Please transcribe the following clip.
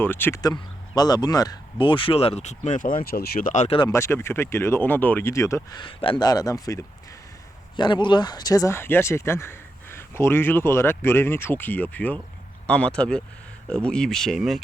Doğru çıktım. Valla bunlar boğuşuyorlardı, tutmaya falan çalışıyordu. Arkadan başka bir köpek geliyordu, ona doğru gidiyordu. Ben de aradan fıydım. Yani burada Ceza gerçekten koruyuculuk olarak görevini çok iyi yapıyor. Ama tabii bu iyi bir şey mi?